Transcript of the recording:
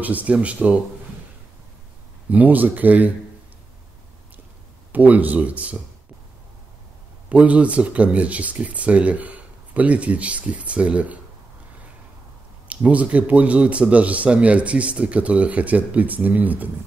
С тем, что музыкой пользуются. Пользуются в коммерческих целях, в политических целях. Музыкой пользуются даже сами артисты, которые хотят быть знаменитыми.